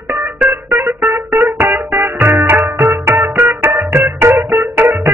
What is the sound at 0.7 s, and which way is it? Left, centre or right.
Music, right.